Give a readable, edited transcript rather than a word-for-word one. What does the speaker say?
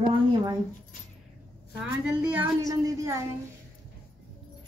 रानी हमारी। हाँ जल्दी आओ, नीलम दीदी आए नहीं।